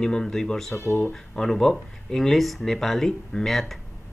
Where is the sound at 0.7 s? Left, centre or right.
Left.